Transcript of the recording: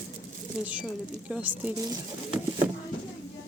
Ve şöyle bir göstereyim.